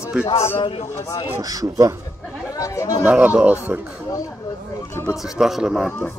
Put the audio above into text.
תצפית חשובה, מנרה באופק, קיבוץ יפתח למטה.